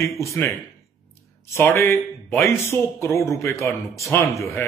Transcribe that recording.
उसने 2250 करोड़ रुपए का नुकसान जो है।